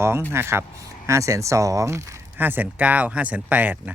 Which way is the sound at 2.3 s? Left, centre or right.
Right.